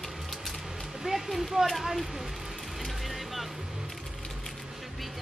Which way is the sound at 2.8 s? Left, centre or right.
Centre.